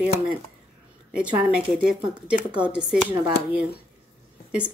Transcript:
They're trying to make a difficult decision about you. This